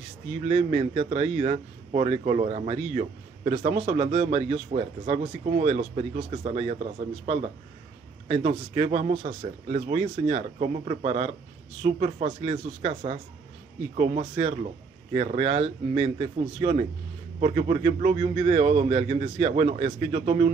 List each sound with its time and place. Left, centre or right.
0.5 s speech: right